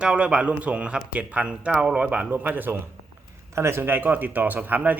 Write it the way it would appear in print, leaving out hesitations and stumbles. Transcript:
900 บาทรวมส่งนะครับ 7,900 บาทรวมค่าจะส่ง ท่านใดสนใจก็ติดต่อสอบถามได้